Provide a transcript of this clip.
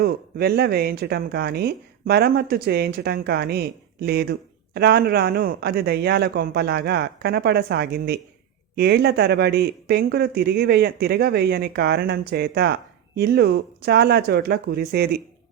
వెళ్ళ వేయించటం కానీ మరమ్మత్తు చేయించటం కానీ లేదు. రాను రాను అది దయ్యాల కొంపలాగా కనపడసాగింది. ఏళ్ల తరబడి పెంకులు తిరగవేయని కారణం చేత ఇల్లు చాలా చోట్ల కురిసేది.